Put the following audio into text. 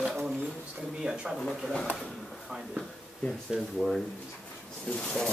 LMU is going to be? I tried to look it up, I couldn't find it. Yeah, it says Word. It says.